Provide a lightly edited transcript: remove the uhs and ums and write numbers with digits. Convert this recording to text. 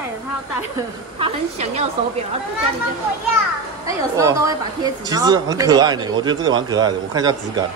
他要戴了，他很想要手表，他在家里就，他有时候都会把贴纸。其实很可爱呢，我觉得这个蛮可爱的。我看一下质感。